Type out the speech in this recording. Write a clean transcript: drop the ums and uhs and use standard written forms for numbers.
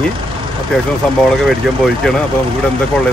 അത്യാവശ്യം സംഭവങ്ങളൊക്കെ മേടിക്കാൻ പോയിക്കാണ്. അപ്പോൾ നമുക്കിവിടെ എന്തൊക്കെ ഉള്ളത്.